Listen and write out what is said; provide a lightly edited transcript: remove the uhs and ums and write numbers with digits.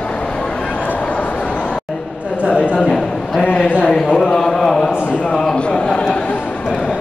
真係你真嘅，真係好啦，咁啊揾錢啦。